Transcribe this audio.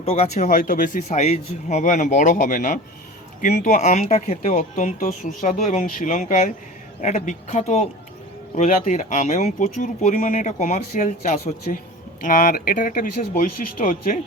ছোটো গাছে হয়তো বেশি সাইজ হবে না, বড় হবে না, কিন্তু আমটা খেতে অত্যন্ত সুস্বাদু এবং শ্রীলঙ্কায় একটা বিখ্যাত প্রজাতির আম এবং প্রচুর পরিমাণে এটা কমার্শিয়াল চাষ হচ্ছে। আর এটার একটা বিশেষ বৈশিষ্ট্য হচ্ছে।